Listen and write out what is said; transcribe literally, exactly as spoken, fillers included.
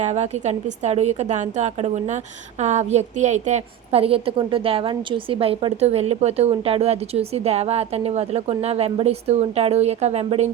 దేవాకి కనిపిస్తాడు. ఇక దాంతో అక్కడ ఉన్న ఆ వ్యక్తి అయితే పరిగెత్తుకుంటూ దేవాన్ని చూసి భయపడుతూ వెళ్ళిపోతూ ఉంటాడు. అది చూసి దేవా అతన్ని వదలకుండా వెంబడిస్తూ ఉంటాడు. ఇక వెంబడి.